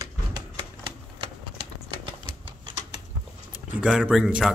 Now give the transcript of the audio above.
You gotta bring the chocolate.